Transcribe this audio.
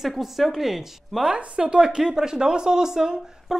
Com o seu cliente. Mas eu tô aqui para te dar uma solução para